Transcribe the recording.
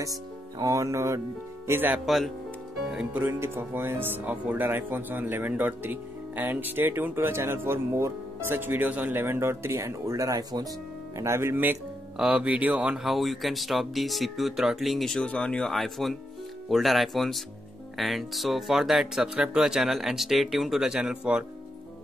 On is Apple improving the performance of older iPhones on 11.3, and stay tuned to the channel for more such videos on 11.3 and older iPhones. And I will make a video on how you can stop the CPU throttling issues on your iPhone, older iPhones. And so for that, subscribe to our channel and stay tuned to the channel for.